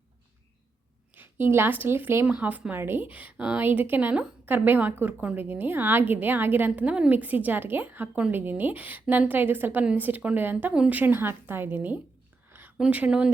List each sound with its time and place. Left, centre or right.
1.1 s speech: right
2.2 s a woman's voice: centre
6.7 s a woman's voice: centre
12.5 s a sound: right
12.9 s speech: centre